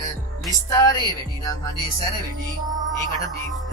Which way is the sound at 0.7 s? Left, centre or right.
Centre.